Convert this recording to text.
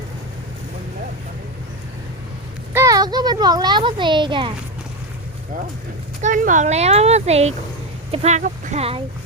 ก็มันบอกแล้วพ่อเสกอ่ะ ฮะ ก็มันบอกแล้วว่าพ่อเสกจะพาเขาไป